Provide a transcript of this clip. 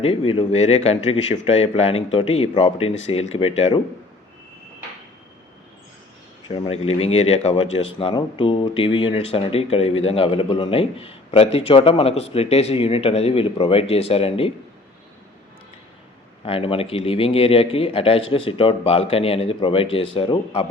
వీళ్ళు వేరే కంట్రీకి షిఫ్ట్ అయ్యే ప్లానింగ్ తోటి ఈ ప్రాపర్టీని సేల్కి పెట్టారు. చూడండి, మనకి living area cover చేస్తున్నాను. 2 టీవీ యూనిట్స్ అనేవి ఇక్కడ ఈ విధంగా అవైలబుల్ ఉన్నాయి. ప్రతి చోట మనకు split AC unit అనేది వీళ్ళు ప్రొవైడ్ చేశారండి. అండ్ మనకి లివింగ్ ఏరియాకి attached sit-out balcony అనేది ప్రొవైడ్ చేశారు. ఆ.